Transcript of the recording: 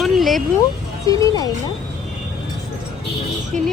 লেবু, চিনি নাই না? চিনি।